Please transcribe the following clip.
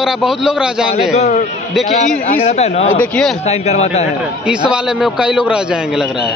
रहा है बहुत लोग रह जाएंगे। देखिए रहता है ना, देखिए साइन करवाता है। इस वाले में कई लोग रह जाएंगे लग रहा है।